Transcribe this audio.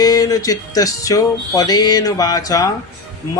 চিত্তস্য পদেন বাচা।